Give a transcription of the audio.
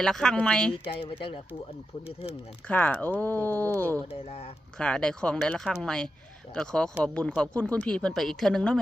ระฆังใหม่ ดีใจว่าจักแหละผู้อันพ้นอยู่เทิงนั่น ค่ะ โอ้ เทพบ่ได้ลา ค่ะ ได้ของได้ระฆังใหม่ จ้ะ ก็ขอขอบบุญขอบคุณคุณพี่เพิ่นไปอีกเทื่อหนึ่งเนาะแม่